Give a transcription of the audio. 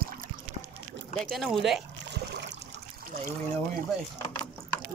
Dahil ka nahuli? Naiuwi na uwi ba eh.